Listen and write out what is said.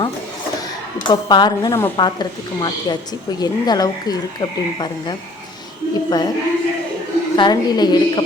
இப்போ பாருங்கள், நம்ம பாத்திரத்துக்கு மாற்றியாச்சு. இப்போ எந்த அளவுக்கு இருக்குது அப்படின்னு பாருங்கள். இப்போ கரண்டியில் எடுக்க.